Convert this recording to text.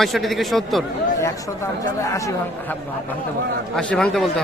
65 থেকে 70। 100 দাম চালে 80 ভাঙতে বলতে হবে। 80 ভাঙতে বলতে।